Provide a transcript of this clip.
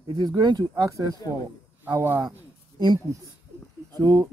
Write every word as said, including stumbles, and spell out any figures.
It is going to ask us for our input. So.